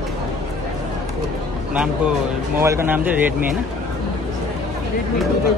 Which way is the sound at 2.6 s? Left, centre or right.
Centre.